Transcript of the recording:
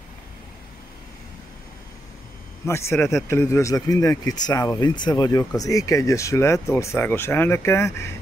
Nagy szeretettel üdvözlök mindenkit, Száva Vince vagyok, az Ék Egyesület országos elnöke.